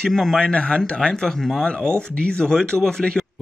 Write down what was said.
Hier mal meine Hand einfach mal auf diese Holzoberfläche.